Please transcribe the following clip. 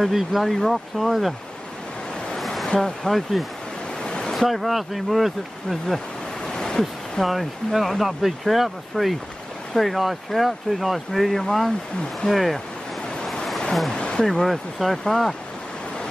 These bloody rocks either. So hopefully, so far it's been worth it with the just, not big trout, but three nice trout, two nice medium ones. And yeah, it's been worth it so far.